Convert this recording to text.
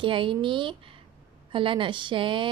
Okay, hari ni Hala nak share.